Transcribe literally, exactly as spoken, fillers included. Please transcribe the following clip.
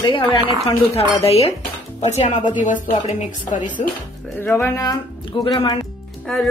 હવે આને ઠંડુ થવા દઈએ, પછી આમાં બધી વસ્તુ આપણે મિક્સ કરીશું. રવાના ઘૂઘરા.